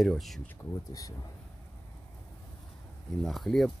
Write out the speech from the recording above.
Берет щучку, вот и все. И на хлеб.